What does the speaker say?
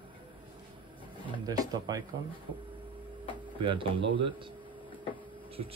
Desktop icon. We are downloaded. To